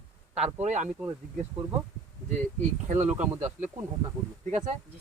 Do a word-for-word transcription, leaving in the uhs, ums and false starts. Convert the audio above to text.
তারপরে আমি তোমাদের জিজ্ঞেস করব যে এই খেলনা নৌকার মধ্যে আসলে কোন ঘটনা ঘটলো, ঠিক আছে?